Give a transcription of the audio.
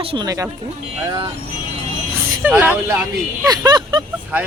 মনে কালকে। ছায়া হইলে আমি। ছায়া।